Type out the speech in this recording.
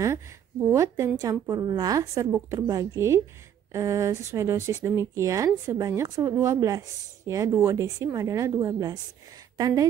Buat dan campurlah serbuk terbagi sesuai dosis demikian sebanyak 12 ya, duodesim adalah 12. Tandai